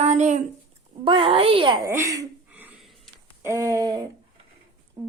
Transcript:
Yani bayağı iyi yani.